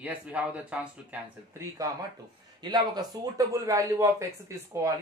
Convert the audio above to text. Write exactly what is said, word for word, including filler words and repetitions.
Yes, we have the chance to cancel three comma two. ఇలా ఒక suitable value of X తీసుకోవాలి.